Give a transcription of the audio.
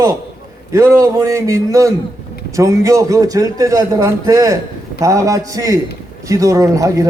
여러분이 믿는 종교 그 절대자들한테 다 같이 기도를 하기를.